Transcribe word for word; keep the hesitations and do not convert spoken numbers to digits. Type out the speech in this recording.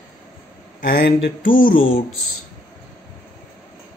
And two roads.